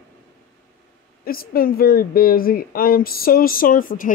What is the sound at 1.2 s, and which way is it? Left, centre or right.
Speech, left.